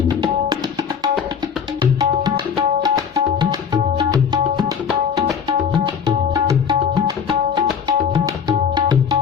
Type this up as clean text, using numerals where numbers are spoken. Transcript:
(no speech)